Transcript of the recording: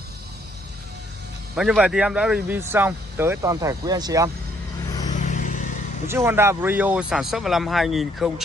Và như vậy thì em đã review xong tới toàn thể quý anh chị em một chiếc Honda Brio sản xuất vào năm 2000.